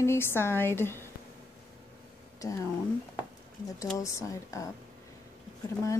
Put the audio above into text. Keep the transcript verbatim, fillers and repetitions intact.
Side down and the dull side up. I put them on.